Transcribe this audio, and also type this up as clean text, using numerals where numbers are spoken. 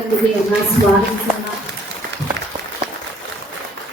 ವೇದಿಕೆಯನ್ನ ಸ್ವಾಗತಿಸೋಣ.